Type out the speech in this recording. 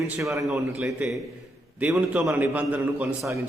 వారంగా ఉన్నట్లయితే దేవునితో మన నిబంధనను కొనసాగించ.